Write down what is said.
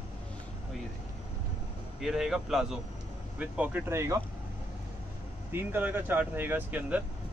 और ये देखिए, ये रहेगा palazzo with pocket रहेगा, 3 कलर का चार्ट रहेगा इसके अंदर।